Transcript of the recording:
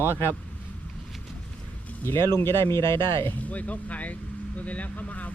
อ๋อครับ ดีแล้วลุงจะได้มีรายได้ โอ้ยเขาขายตัวนี้แล้วเขามาเอา